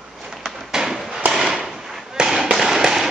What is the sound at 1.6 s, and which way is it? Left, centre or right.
Firecracker, centre.